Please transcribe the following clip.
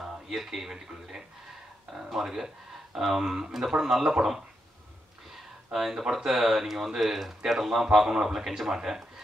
இயற்கையை வேண்டிக் கொள்கிறேன். இருக்கு. இந்த படம் நல்ல படம். இந்த படத்தை நீங்கள் வந்து தேட்டர்லாம் பார்க்கணும் அப்படிலாம் கெஞ்ச மாட்டேன்.